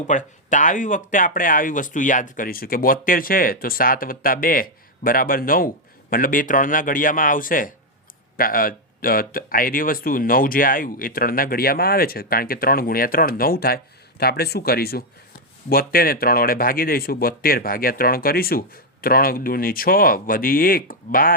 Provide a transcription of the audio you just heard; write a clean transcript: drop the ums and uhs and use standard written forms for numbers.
પડે. તો આવી વખતે આપણે આવી વસ્તુ યાદ કરીશું કે 72 છે તો 7 વત્તા 2 બરાબર 9, મતલબ એ ત્રણના ઘડિયામાં આવશે. આયરી વસ્તુ 9 જે આવ્યું એ ત્રણના ઘડિયામાં આવે છે, કારણ કે 3 ગુણ્યા 3 9 થાય. તો આપણે શું કરીશું? 72ને 3 વડે ભાગી દઈશું. 72 ભાગ્યા 3 કરીશું, 3 દૂની 6, વધી 1, 12.